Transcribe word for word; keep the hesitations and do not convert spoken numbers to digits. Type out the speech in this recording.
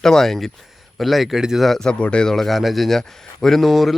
ഇഷ്ടമായെങ്കിൽ ഒരു ലൈക്ക് അടിച്ച് സപ്പോർട്ട് ചെയ്തോളാം. കാരണം വെച്ച് കഴിഞ്ഞാൽ ഒരു നൂറ്.